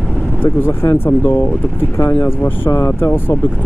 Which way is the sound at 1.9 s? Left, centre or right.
Left.